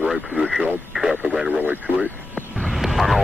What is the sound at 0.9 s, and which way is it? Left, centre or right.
Speech, centre.